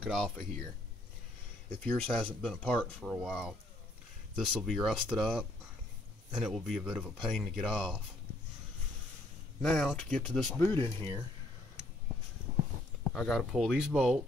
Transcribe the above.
It off of here. If yours hasn't been apart for a while, this will be rusted up and it will be a bit of a pain to get off. Now, to get to this boot in here, I got to pull these bolts.